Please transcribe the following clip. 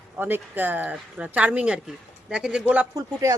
অনেক চার্মিং আর কি। দেখেন যে গোলাপ ফুল ফুটে।